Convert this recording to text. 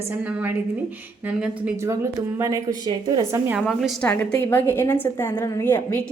ರಸಮ್ನ ಮಾಡಿದ್ದೀನಿ. ನನಗಂತೂ ನಿಜವಾಗ್ಲೂ ತುಂಬಾ ಖುಷಿ ಆಯಿತು. ರಸಮ್ ಯಾವಾಗಲೂ ಇಷ್ಟ ಆಗುತ್ತೆ. ಇವಾಗ ಏನನ್ಸುತ್ತೆ ಅಂದರೆ ನನಗೆ ವೀಕ್ಲಿ.